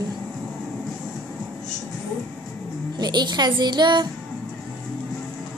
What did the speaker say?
Je sais pas. Mais écrasez-le.